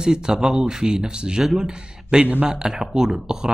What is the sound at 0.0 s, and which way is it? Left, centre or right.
Speech, centre.